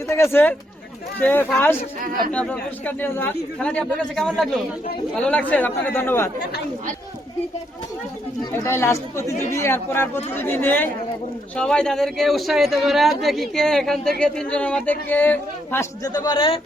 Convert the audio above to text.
জিতে গেছে, সে ফার্স্ট। আপনি আপনার পুরস্কার নিয়ে যান। খেলাটি আপনার কাছে কেমন লাগলো? ভালো লাগছে? আপনাকে ধন্যবাদ। এটাই লাস্ট প্রতিযোগী, এরপর আর প্রতিযোগী নেই। সবাই তাদেরকে উৎসাহিত করে দেখি কে এখান থেকে তিনজনের মধ্যে কে ফার্স্ট যেতে পারে।